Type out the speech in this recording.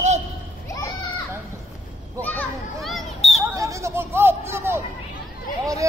Go, go, go, go. Leave the ball, go up, leave the ball.